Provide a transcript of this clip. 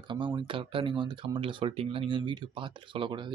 உங்களுக்கு கரெக்டாக நீங்கள் வந்து கமெண்ட்டில் சொல்லிட்டீங்களா, நீங்கள் வீடியோ பார்த்துட்டு சொல்லக்கூடாது.